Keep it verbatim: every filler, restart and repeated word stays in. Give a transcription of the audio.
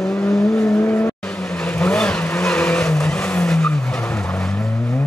(no speech)